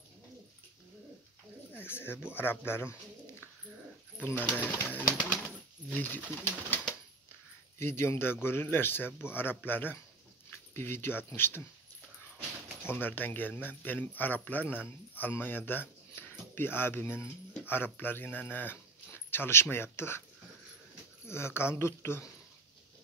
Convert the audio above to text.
Neyse, bu Araplarım bunları videomda görürlerse bu Arapları bir video atmıştım. Onlardan gelme. Benim Araplarla Almanya'da bir abimin Araplarıyla çalışma yaptık. Kan tuttu.